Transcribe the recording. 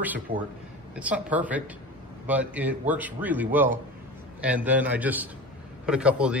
Support. It's not perfect, but it works really well. And then I just put a couple of